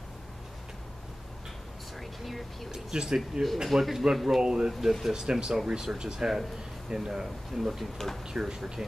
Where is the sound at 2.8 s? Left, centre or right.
Centre.